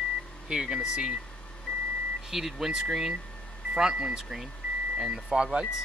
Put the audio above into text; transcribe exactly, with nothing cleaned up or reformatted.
Here you're gonna see heated windscreen, front windscreen, and the fog lights.